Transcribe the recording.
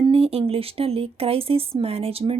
ಇಂಗ್ಲಿಷ್ನಲ್ಲಿ crisis management.